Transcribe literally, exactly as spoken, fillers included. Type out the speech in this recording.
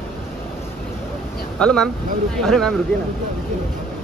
Hello ma'am. अरे ma'am, रुकिए ना।